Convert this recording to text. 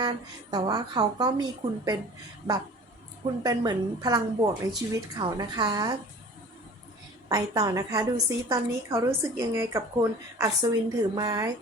แต่ว่าเขาก็มีคุณเป็นแบบ คุณเป็นเหมือนพลังบวกในชีวิตเขานะคะ ไปต่อนะคะ ดูซิตอนนี้เขารู้สึกยังไงกับคุณอัศวินถือไม้